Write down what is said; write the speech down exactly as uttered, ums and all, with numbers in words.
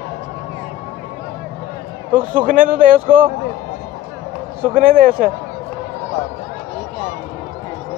तो सूखने तो दे उसको, सूखने दे उसे।